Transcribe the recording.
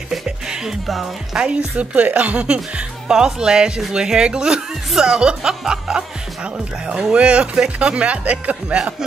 I used to put on false lashes with hair glue, so I was like, oh well, if they come out, they come out.